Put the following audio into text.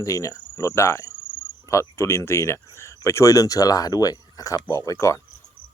ทรีย์เนี่ยลดได้ เพราะจุลินทรีย์เนี่ยไปช่วยเรื่องเชื้อราด้วยนะครับ บอกไว้ก่อน